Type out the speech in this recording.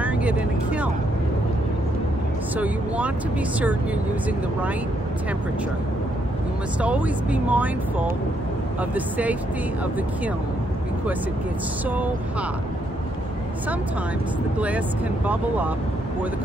Firing it in a kiln. So you want to be certain you're using the right temperature. You must always be mindful of the safety of the kiln because it gets so hot. Sometimes the glass can bubble up or the